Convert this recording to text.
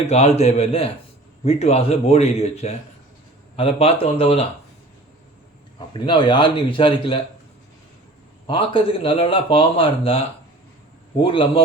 ஆள் தேவைன்னு வீட்டு வாசலில் போர்டு எழுதி வச்சேன். அதை பார்த்து வந்தவ தான். அப்படின்னா அவள் யாருன்னு விசாரிக்கல. பார்க்கறதுக்கு நல்லவளாக பாவமாக இருந்தா. ஊரில் அம்மா.